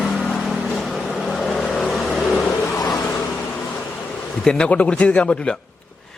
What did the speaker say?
ഇതെന്നെ കൊണ്ട് കുടിച്ചു തീർക്കാൻ പറ്റില്ല.